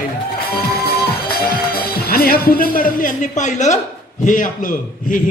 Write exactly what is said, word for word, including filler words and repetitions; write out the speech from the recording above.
आणि ह्या पूनम मॅडमनी यांनी पाहिलं, हे आपलं हे हे.